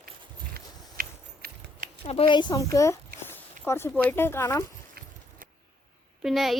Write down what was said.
അപ്പോൾ ഗൈസ്, നമുക്ക് കുറച്ച് പോയിട്ട് കാണാം. പിന്നെ.